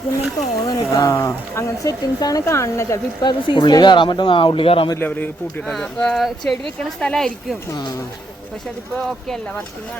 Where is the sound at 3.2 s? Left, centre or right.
Left.